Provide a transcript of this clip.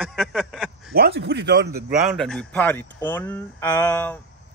Once we put it on the ground and we pat it on,